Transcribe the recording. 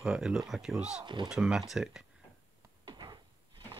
But it looked like it was automatic.